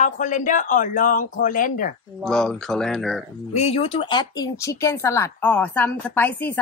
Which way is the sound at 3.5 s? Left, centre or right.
Centre.